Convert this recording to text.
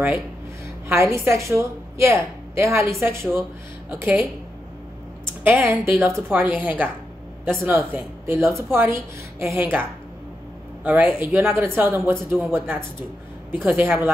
Right? Highly sexual. Yeah, they're highly sexual. Okay? And they love to party and hang out. That's another thing. They love to party and hang out. All right? And you're not going to tell them what to do and what not to do because they have a lot.